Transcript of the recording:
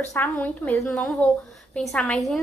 Forçar muito mesmo, não vou pensar mais em